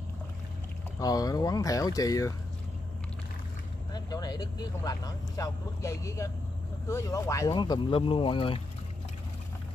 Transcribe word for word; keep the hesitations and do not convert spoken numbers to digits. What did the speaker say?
Ờ, nó quấn thẻo chì rồi. Chỗ này đứt chứ không lành nữa, sao bứt dây ghét á, nó khứa vô đó hoài. Quấn tùm lum luôn mọi người.